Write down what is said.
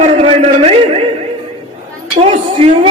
राहणार नाही. तो सेवक.